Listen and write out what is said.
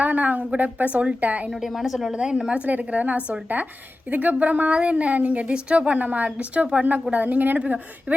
நான் அவங்க கூட இப்போ சொல்லிட்டேன், என்னுடைய மனசில் உள்ளதை என் மனசில் இருக்கிறத நான் சொல்லிட்டேன். இதுக்கப்புறமாவது என்ன நீங்கள் டிஸ்டர்ப் பண்ணக்கூடாது. நீங்கள் நினைப்பீங்க இவ.